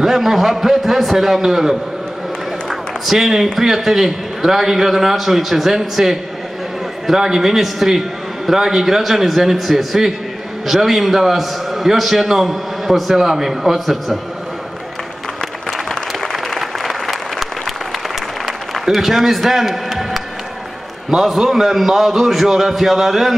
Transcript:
Ve muhabbetle selamlıyorum. Cijenjeni prijatelji, dragi gradonačelniče Zenice, dragi ministri, dragi građani Zenice, svi, želim da vas još jednom poselamim od srca. Ülkemizden mazlum ve mağdur coğrafyaların